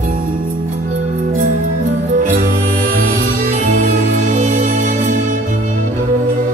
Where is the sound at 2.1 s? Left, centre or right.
Right.